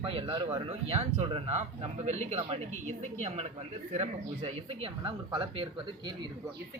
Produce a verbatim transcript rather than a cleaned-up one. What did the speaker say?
எல்லாரும் வரணும். ஏன்னு சொல்கிறேன்னா, நம்ம வெள்ளிக்கிழமை அன்னைக்கு இசக்கி அம்மனுக்கு வந்து சிறப்பு பூஜை. இசக்கி அம்மனா உங்களுக்கு பல பேருக்கு வந்து கேள்வி இருக்கும். இசக்கி.